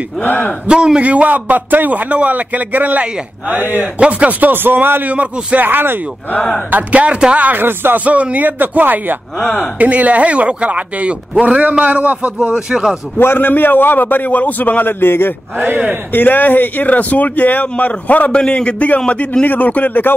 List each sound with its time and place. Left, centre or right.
0.2 s speech: left
0.7 s a man's voice: centre; by 5.9 s right
6.7 s a man's voice: right
7.6 s speech: right
8.0 s a man's voice: right
12.5 s speech: centre
13.2 s speech: left
18.4 s a man's voice: left
19.4 s speech: left